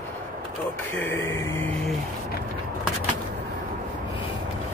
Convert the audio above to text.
Okay.